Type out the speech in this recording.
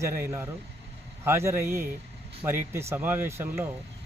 హాజరయ్యి మరి ఇట్టి సమావేశంలో.